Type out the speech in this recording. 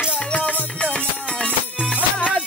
आवत नाही।